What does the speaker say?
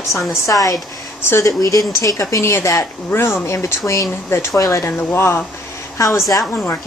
On the side so that we didn't take up any of that room in between the toilet and the wall. How is that one working?